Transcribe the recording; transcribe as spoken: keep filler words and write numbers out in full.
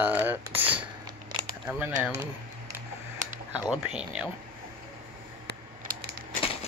Got M and M jalapeno.